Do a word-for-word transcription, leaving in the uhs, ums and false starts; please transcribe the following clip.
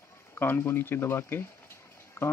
कान को नीचे दबा के कान।